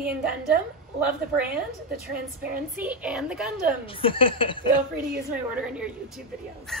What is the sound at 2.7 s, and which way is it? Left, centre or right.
Speech, centre.